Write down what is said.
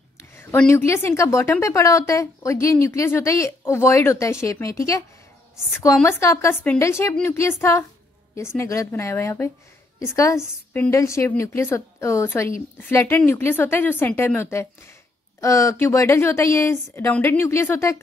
और न्यूक्लियस इनका बॉटम पे पड़ा होता है और ये न्यूक्लियस जो होता है ये ओवॉइड होता है शेप में, ठीक है। स्क्वामस का आपका spindle shape nucleus था, इसने गलत बनाया हुआ है यहाँ पे, इसका spindle shape nucleus sorry flattened nucleus होता है जो सेंटर में होता है। क्यूबॉइडल जो होता है ये राउंडेड न्यूक्लियस होता है।